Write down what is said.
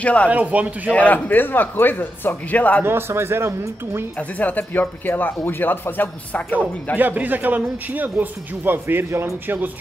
Gelado. Era o vômito gelado. Era a mesma coisa, só que gelado. Nossa, mas era muito ruim. Às vezes era até pior, porque o gelado fazia aguçar aquela ruindade. E a brisa é que ela não tinha gosto de uva verde, ela não tinha gosto.